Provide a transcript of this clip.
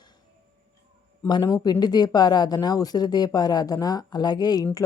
మనము పిండి దీపారాధన, ఉసిరి దీపారాధన, అలాగే ఇంట్లో.